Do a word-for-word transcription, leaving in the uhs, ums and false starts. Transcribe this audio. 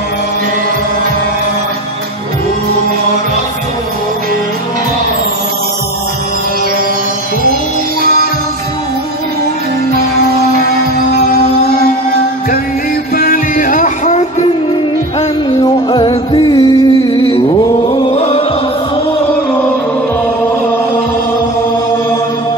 هو رسول الله. كيف لأحد أن يؤذيه؟ هو رسول الله.